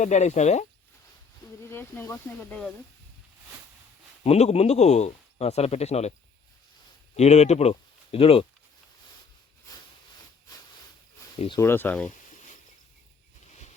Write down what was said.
వేసినావే? ఇది వేసి నేను కోసిన గడ్డే కాదు. ముందుకు ముందుకు. సరే పెట్టేసినావులే. ఈడ పెట్టు ఇప్పుడు. ఇది చూడు, ఇది చూడ స్వామి.